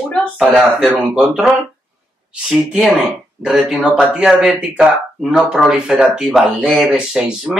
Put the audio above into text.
Para hacer un control. Si tiene retinopatía diabética no proliferativa leve, 6 meses.